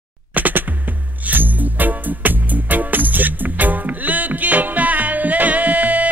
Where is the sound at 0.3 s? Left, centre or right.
Right.